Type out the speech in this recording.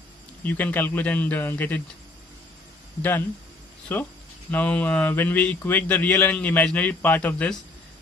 You can calculate and get it done. So now when we equate the real and imaginary part of this,